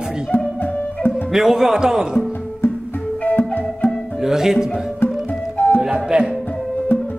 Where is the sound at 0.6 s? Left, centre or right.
Left.